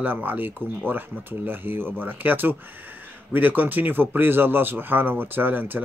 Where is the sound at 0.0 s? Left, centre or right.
Right.